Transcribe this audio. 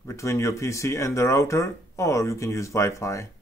between your PC and the router, or you can use Wi-Fi.